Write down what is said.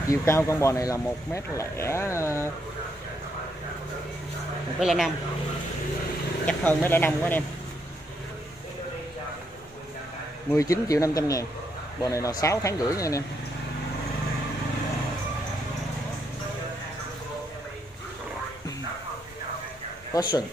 Chiều cao con bò này là 1m05, chắc hơn 1m05 quá anh em. 19.500.000. Bò này là 6 tháng rưỡi nha anh em. Có sừng.